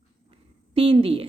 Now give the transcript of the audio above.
3 দিয়ে।